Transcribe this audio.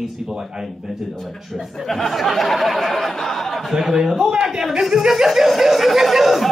People like I invented electricity. Second they go back to Africa.